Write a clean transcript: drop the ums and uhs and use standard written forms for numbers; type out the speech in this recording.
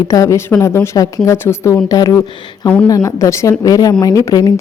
గీత, విశ్వనాథం షాకింగ్గా చూస్తూ ఉంటారు. అవును నాన్న, దర్శన్ వేరే అమ్మాయిని ప్రేమించాడు.